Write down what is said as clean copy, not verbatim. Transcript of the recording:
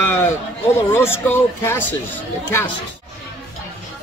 Oloroso casks.